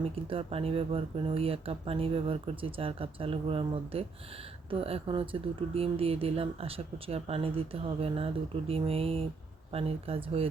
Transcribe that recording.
আমি কিন্তু আর পানি ব্যবহার করি না, ওই 1 কাপ পানি ব্যবহার করছি 4 কাপ চালের গুঁড়ার মধ্যে। তো এখন হচ্ছে দুটো ডিম দিয়ে দিলাম। আশা করছি আর পানি দিতে হবে না, দুটো ডিমেই পানির কাজ হয়ে।